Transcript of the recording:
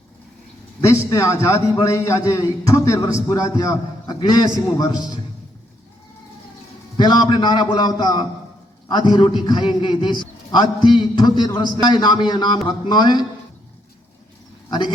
દેશને આઝાદી મળી આજે 78 વર્ષ પૂરા થયા, 79મું વર્ષ છે. પહેલા આપણે નારા બોલાવતા, "આધી રોટી ખાએંગે દેશ." આજથી 78 વર્ષ નામી અનામ રત્નોએ અને.